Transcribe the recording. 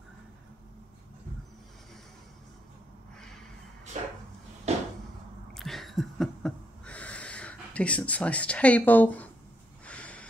Decent sized table.